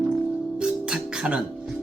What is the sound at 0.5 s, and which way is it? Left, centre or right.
Music, centre.